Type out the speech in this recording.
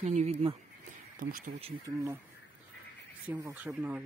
Не видно, потому что очень темно. Всем волшебного.